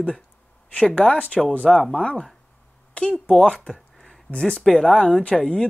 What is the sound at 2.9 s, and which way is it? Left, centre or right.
Speech, centre.